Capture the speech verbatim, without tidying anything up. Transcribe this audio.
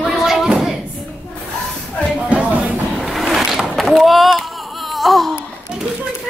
Whoa!